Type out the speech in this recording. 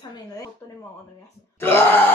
寒いのでホットレモンを飲みます。